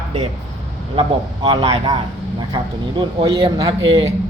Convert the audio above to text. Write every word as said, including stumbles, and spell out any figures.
เดตระบบออนไลน์ได้นะครับ ตัวนี้รุ่น OEM นะครับ A